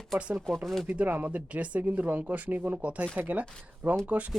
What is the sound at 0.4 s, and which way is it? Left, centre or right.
Speech, centre.